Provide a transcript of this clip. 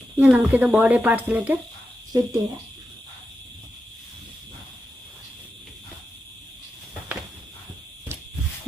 ഇനി നമുക്കിത് body പാർട്സിലേക്ക് fit ചെയ്യാം.